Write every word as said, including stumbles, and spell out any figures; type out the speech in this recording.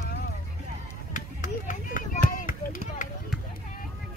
We went to the water and.